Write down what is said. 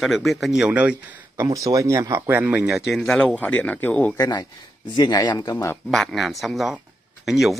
Có được biết có nhiều nơi có một số anh em họ quen mình ở trên Zalo, họ điện họ kêu ồ cái này riêng nhà em cơ mà bạt ngàn sóng gió, nhiều.